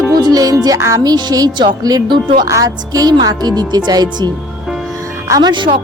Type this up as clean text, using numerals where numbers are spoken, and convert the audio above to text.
বুঝলেন যে আমি সেই চকলেট দুটো আজকেই মাকে দিতে চাইছি। আমার।